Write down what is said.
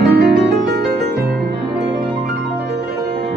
(no speech)